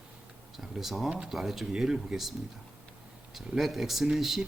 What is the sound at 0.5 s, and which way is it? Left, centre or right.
Speech, centre.